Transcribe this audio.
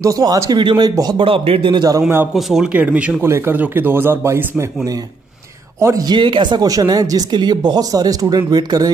दोस्तों आज के वीडियो में एक बहुत बड़ा अपडेट देने जा रहा हूं मैं आपको सोल के एडमिशन को लेकर, जो कि 2022 में होने हैं। और ये एक ऐसा क्वेश्चन है जिसके लिए बहुत सारे स्टूडेंट वेट कर रहे हैं।